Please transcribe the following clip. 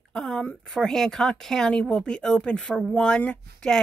for Hancock County will be open for one day.